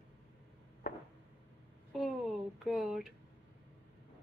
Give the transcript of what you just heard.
Oh, God.